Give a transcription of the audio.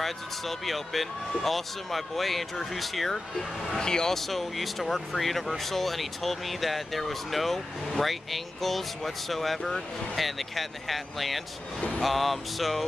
Rides would still be open. Also, my boy Andrew, who's here, he also used to work for Universal, and he told me that there was no right angles whatsoever and the Cat in the Hat land. So